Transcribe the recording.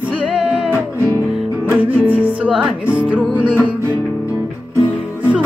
Мы ведь с вами струны.